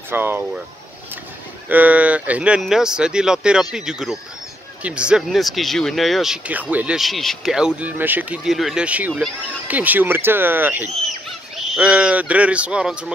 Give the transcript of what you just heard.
هنا الناس هذه la thérapie de groupe، كاين بزاف الناس كيجيو هنايا، شي كيخوي على شي، شي كيعاود المشاكل ديالو على شي، ولا كيمشيو مرتاحين. دراري صغار أنتم.